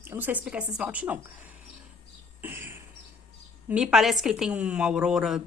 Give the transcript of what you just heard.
Eu não sei explicar esse esmalte, não. Me parece que ele tem uma aurora.